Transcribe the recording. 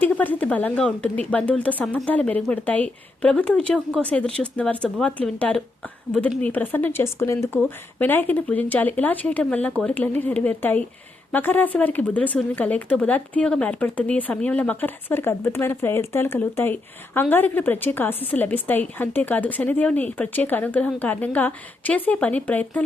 ఆర్థిక పరిస్థితి బలంగా ఉంటుంది. బంధువులతో సంబంధాలు మెరుగుపడతాయి. ప్రభుత్వ ఉద్యోగం కోసం ఎదురు చూస్తున్న వారు శుభవార్తలు వింటారు. బుధుడిని ప్రసన్నం చేసుకునేందుకు వినాయకుడిని పూజించాలి. ఇలా చేయటం వల్ల కోరికలన్నీ నెరవేరుతాయి. మకర రాశి వారికి బుధుడు సూర్యుని కలయికతో బుధాదిత్య యోగం ఏర్పడుతుంది. ఈ సమయంలో మకర రాశి వారికి అద్భుతమైన ఫలితాలు కలుగుతాయి. అంగారకుడి ప్రత్యేక ఆశీస్సులు లభిస్తాయి. అంతేకాదు, శనిదేవుని ప్రత్యేక అనుగ్రహం కారణంగా చేసే పని ప్రయత్నాలు.